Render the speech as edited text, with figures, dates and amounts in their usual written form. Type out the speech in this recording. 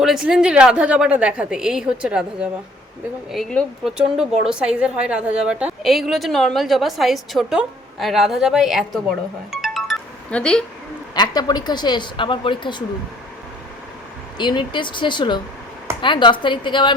বলেছিলেন যে রাধা জবাটা দেখাতে, এই হচ্ছে রাধা জবা। দেখুন এইগুলো প্রচণ্ড বড় সাইজের হয় রাধা জবাটা। এইগুলো হচ্ছে নর্মাল জবা, সাইজ ছোট, আর রাধা জবাই এত বড় হয়। নদী, একটা পরীক্ষা শেষ, আবার পরীক্ষা শুরু। ইউনিট টেস্ট শেষ হলো, হ্যাঁ 10 তারিখ থেকে আবার।